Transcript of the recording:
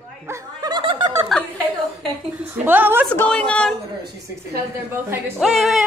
What's going on? She's 16. Because they're both like Wait, wait.